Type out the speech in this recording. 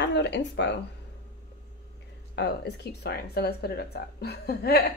Add a little inspo. Oh, it keeps starting, so let's put it up top.